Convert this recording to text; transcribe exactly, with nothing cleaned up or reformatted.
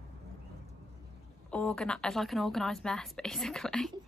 Organi- like an organised mess, basically.